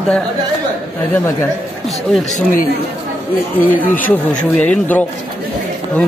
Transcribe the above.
هذا ما كان خصهم يشوفوا شوية، ينظروا.